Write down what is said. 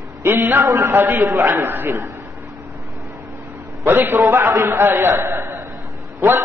إنه الحديث عن الزنا وذكر بعض الآيات.